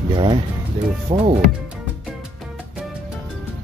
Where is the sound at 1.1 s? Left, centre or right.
Right.